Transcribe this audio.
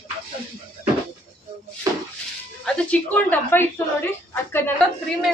ಅದು ಚಿಕ್ಕ ಒಂದು ಡಬ್ಬ ಇತ್ತು ನೋಡಿ, ಅಕ್ಕ ನನ್ನ ಕ್ರೀಮ್.